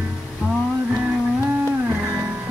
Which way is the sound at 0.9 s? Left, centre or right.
Centre.